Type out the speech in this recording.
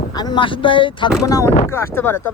আমি মাসুদ ভাই থাকবো না, অন্য কেউ আসতে পারে। তবে।